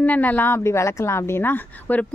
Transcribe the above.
என்னென்னலாம் அப்படி வளர்க்கலாம் அப்படின்னா, ஒரு